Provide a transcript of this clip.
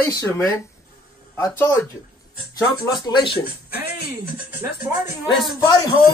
Election, man. I told you. Trump lost election. Hey, let's party, home. Let's party, home.